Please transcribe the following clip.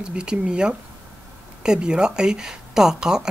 بكمية كبيرة، أي طاقة.